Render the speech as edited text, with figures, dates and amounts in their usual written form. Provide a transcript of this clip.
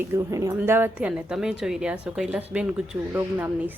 ગૃહિણી અમદાવાદથી અને તમે જોઈ રહ્યા છો કૈલાસબેન ગુજ્જુ વ્લોગ નામની.